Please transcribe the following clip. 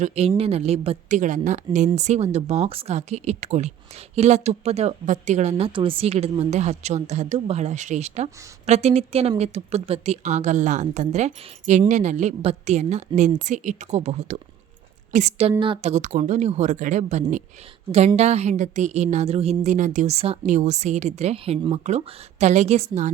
ಎಣ್ಣೆಯಲ್ಲಿ ಬತ್ತಿಗಳನ್ನು ನೆನೆಸಿ ಒಂದು ಬಾಕ್ಸ್ಗೆ ಹಾಕಿ ಇಟ್ಕೊಳ್ಳಿ. ಇಲ್ಲ ತುಪ್ಪದ ಬತ್ತಿಗಳನ್ನು ತುಳಸಿ ಗಿಡದ ಮುಂದೆ ಹಚ್ಚುವಂತಹದ್ದು ಬಹಳ ಶ್ರೇಷ್ಠ. ಪ್ರತಿನಿತ್ಯ ನಮಗೆ ತುಪ್ಪದ ಬತ್ತಿ ಆಗಲ್ಲ ಅಂತಂದರೆ ಎಣ್ಣೆಯಲ್ಲಿ ಬತ್ತಿಯನ್ನು ನೆನೆಸಿ ಇಟ್ಕೋಬಹುದು. ಇಷ್ಟನ್ನು ತೆಗೆದುಕೊಂಡು ನೀವು ಹೊರಗಡೆ ಬನ್ನಿ. ಗಂಡ ಹೆಂಡತಿ ಏನಾದರೂ ಹಿಂದಿನ ದಿವಸ ನೀವು ಸೇರಿದರೆ ಹೆಣ್ಮಕ್ಳು ತಲೆಗೆ ಸ್ನಾನ.